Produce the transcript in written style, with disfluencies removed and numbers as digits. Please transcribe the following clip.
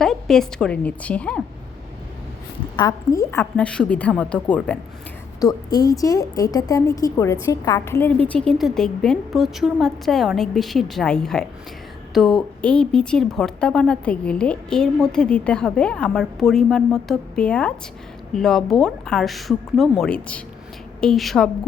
Paste করে নিচ্ছি। হ্যাঁ, আপনি আপনার সুবিধা মতো করবেন। তো এই যে এটাতে আমি কি করেছি, কাঁঠালের বিচি কিন্তু দেখবেন প্রচুর মাত্রায় অনেক বেশি ড্রাই হয়। তো এই বিচির ভর্তা বানাতে গেলে এর মধ্যে দিতে হবে আমার পরিমাণ মতো পেঁয়াজ, লবণ আর শুকনো মরিচ। এই সবগুলো।